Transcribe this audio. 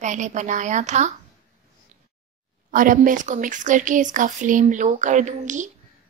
पहले बनाया था। और अब मैं इसको मिक्स करके इसका फ्लेम लो कर दूंगी।